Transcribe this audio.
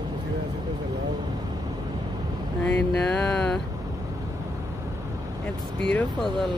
I know. It's beautiful though.